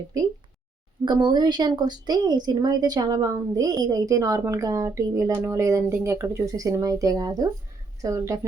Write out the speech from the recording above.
చెప్పి. ఇంకా మూవీ విషయానికి వస్తే సినిమా అయితే చాలా బాగుంది. ఇదైతే నార్మల్గా టీవీలోనో లేదంటే ఇంకెక్కడ చూసే సినిమా అయితే కాదు. సో.